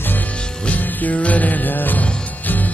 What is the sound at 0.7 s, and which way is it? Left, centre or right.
Music, left.